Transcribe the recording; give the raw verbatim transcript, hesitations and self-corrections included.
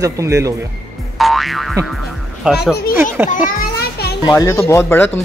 जब तुम ले लोगे। हाँ तो मालिया तो बहुत बड़ा, तुम।